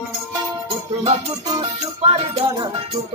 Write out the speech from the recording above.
Kutuma kutu supari dana.